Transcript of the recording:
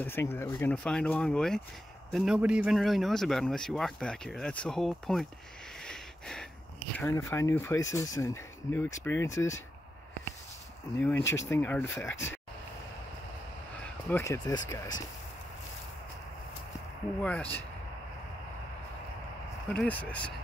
Things that we're going to find along the way that nobody even really knows about unless you walk back here. That's the whole point. Trying to find new places and new experiences, new interesting artifacts. Look at this, guys. What? What is this?